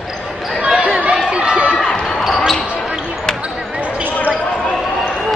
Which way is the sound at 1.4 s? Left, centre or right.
Right.